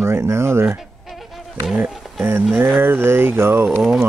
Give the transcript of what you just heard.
Right now they're there, and there they go. Oh my.